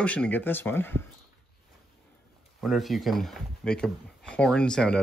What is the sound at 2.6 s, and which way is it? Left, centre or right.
Speech, centre.